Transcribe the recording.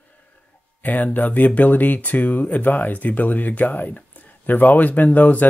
And the ability to advise, the ability to guide. There have always been those that